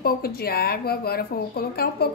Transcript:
Um pouco de água, agora eu vou colocar um pouco.